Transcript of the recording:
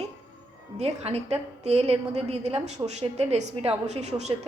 দিয়ে খানিকটা তেল এর মধ্যে দিয়ে দিলাম, সর্ষের তেল। রেসিপিটা অবশ্যই সর্ষের তেল।